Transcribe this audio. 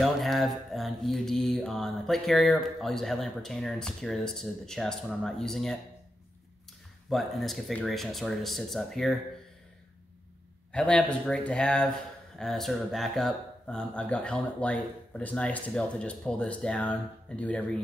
Don't have an EUD on the plate carrier, I'll use a headlamp retainer and secure this to the chest when I'm not using it. But in this configuration, it sort of just sits up here. Headlamp is great to have as sort of a backup. I've got helmet light, but it's nice to be able to just pull this down and do whatever you